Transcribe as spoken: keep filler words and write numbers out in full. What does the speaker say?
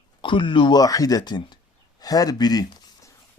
Kullu vahidetin, her biri.